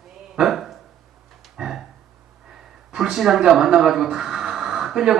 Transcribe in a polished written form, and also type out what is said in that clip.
네? 네. 불신앙자 만나가지고 다 끌려가.